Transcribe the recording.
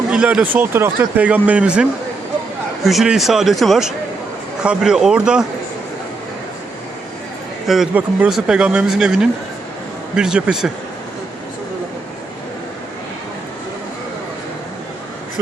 İleride sol tarafta Peygamberimizin hücre-i saadeti var. Kabri orada. Evet, bakın burası Peygamberimizin evinin bir cephesi.